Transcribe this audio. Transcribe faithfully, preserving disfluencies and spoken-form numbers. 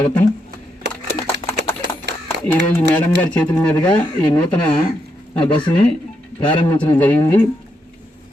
స్వాగతం. ఈరోజు మేడం గారి చేతుల మీదుగా ఈ నూతన ఆ, బస్సుని ప్రారంభించడం జరిగింది.